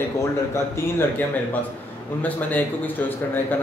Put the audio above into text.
एक और लड़का, तीन लड़के हैं मेरे पास, उनमें से मैंने एक को किस चॉइस करना है, एक का।